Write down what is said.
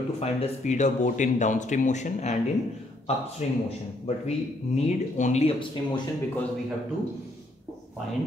To find the speed of boat in downstream motion and in upstream motion, but we need only upstream motion because we have to find.